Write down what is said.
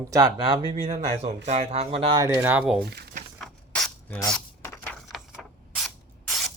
จัดนะครับพี่ๆท่านไหนสนใจทักมาได้เลยนะครับผม นะครับ